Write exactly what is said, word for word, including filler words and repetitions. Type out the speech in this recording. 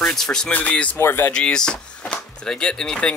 Fruits for smoothies, more veggies. Did I get anything?